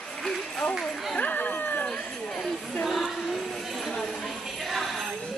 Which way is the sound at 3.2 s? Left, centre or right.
Centre.